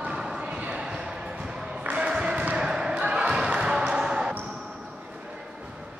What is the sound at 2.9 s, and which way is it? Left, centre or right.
Basketball bounce, right.